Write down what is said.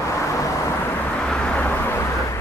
(no speech)